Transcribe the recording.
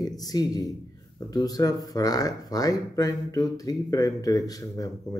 CG, और दूसरा 5 prime to 3 prime direction में हमको।